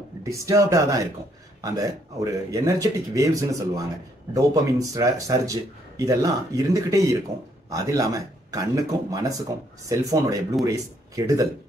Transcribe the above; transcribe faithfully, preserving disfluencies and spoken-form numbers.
டிஸ்டர்ப்டா தான் இருக்கும். அந்த ஒரு எனர்ஜெட்டிக் வேவ்ஸ்னு சொல்லுவாங்க, டோபமின் சர்ஜ், இதெல்லாம் இருந்துகிட்டே இருக்கும். அது இல்லாம கண்ணுக்கும் மனசுக்கும் செல்போனுடைய ப்ளூ ரேஸ் கெடுதல்.